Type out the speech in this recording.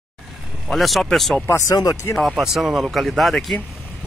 Olha só, pessoal, passando aqui, estava passando na localidade aqui.